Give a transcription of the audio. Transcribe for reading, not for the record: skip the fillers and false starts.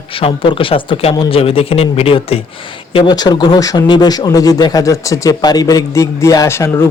সম্পর্ক স্বাস্থ্য কেমন যাবে দেখে নিন ভিডিওতে। এবছর গ্রহ সন্নিবেশ অনুযায়ী দেখা যাচ্ছে যে পারিবারিক দিক দিয়ে আশানুরূপ।